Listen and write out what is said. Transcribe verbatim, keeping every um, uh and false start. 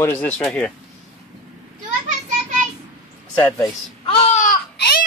What is this right here? Do I put sad face? Sad face. Oh,